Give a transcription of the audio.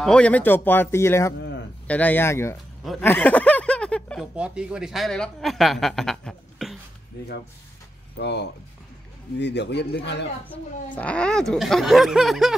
โอ้ยังไม่จบปอตรีเลยครับ จะได้ยากอยู่ เออนี่จบปอตรีก็ไม่ได้ใช้อะไรหรอก นี่ครับ ก็นี่เดี๋ยวก็ยึดลึกให้แล้ว สาธุ